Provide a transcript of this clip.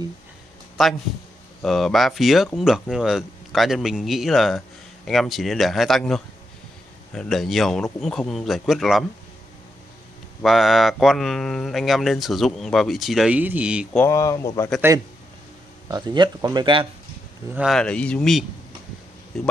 tanh ở ba phía cũng được, nhưng mà cá nhân mình nghĩ là anh em chỉ nên để hai tanh thôi, để nhiều nó cũng không giải quyết lắm. Và con anh em nên sử dụng vào vị trí đấy thì có một vài cái tên. Thứ nhất là con Megan, thứ hai là Izumi, thứ